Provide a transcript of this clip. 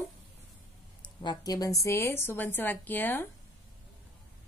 વાક્ય બનશે. શું બનશે વાક્ય?